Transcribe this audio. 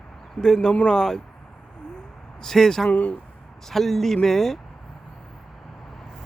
근데 너무나 세상 살림에.